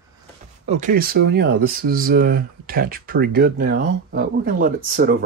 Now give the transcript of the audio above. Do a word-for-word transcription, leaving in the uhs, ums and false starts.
Okay, so yeah, this is uh, attached pretty good now. Uh, we're gonna let it sit over.